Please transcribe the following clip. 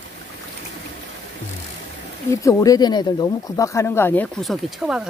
이렇게 오래된 애들 너무 구박하는 거 아니에요? 구석에 쳐박아.